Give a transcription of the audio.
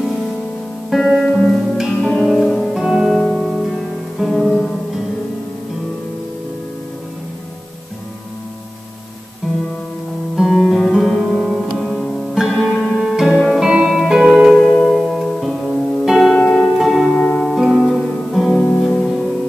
(no speech)